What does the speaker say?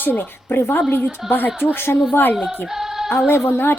Приваблюють багатьох шанувальників, але вона.